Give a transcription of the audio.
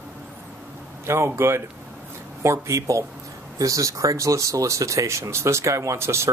Oh, good. More people. This is Craigslist solicitations. This guy wants a